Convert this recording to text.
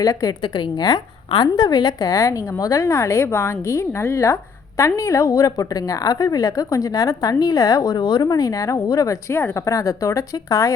விளக்கு எடுத்துக்கிறீங்க. அந்த விளக்கை நீங்கள் முதல் நாளே வாங்கி நல்லா தண்ணியில் ஊற போட்டுருங்க. அகல் விளக்கு கொஞ்ச நேரம் தண்ணியில் ஒரு மணி நேரம் ஊற வச்சு அதுக்கப்புறம் அதை தொடச்சி காய.